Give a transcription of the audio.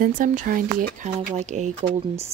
Since I'm trying to get kind of like a golden